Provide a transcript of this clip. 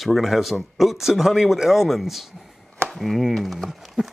So we're going to have some oats and honey with almonds.